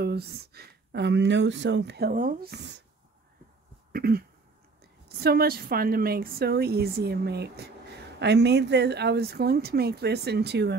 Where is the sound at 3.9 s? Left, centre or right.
Right.